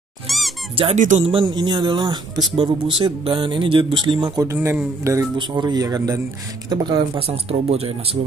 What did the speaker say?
Jadi teman-teman, ini adalah bus baru Buset dan ini Jetbus 5 kode name dari bus ori ya kan, dan kita bakalan pasang strobo coy. Nah, sebelum